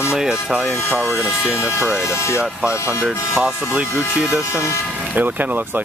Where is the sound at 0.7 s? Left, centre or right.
Left.